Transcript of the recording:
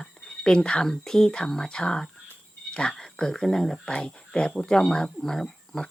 เป็นธรรมที่ธรรมชาติ จ้ะเกิดขึ้นตั้งแต่ไป แต่พระเจ้ามา